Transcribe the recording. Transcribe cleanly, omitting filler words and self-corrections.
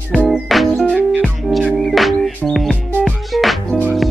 (no speech)